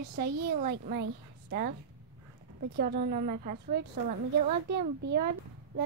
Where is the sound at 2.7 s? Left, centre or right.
Right.